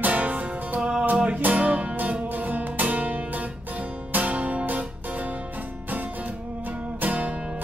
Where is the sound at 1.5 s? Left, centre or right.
Right.